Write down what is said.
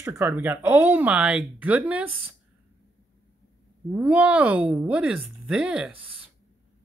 Card we got. Oh my goodness. Whoa, what is this?